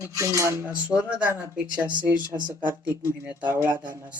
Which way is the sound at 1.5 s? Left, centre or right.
Centre.